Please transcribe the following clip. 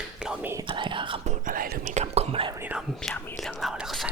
เรามีอะไรคำพูดอะไรหรือมีคำคมอะไรวันนี้เราอยากมีเรื่องเล่าอะไรก็ใส่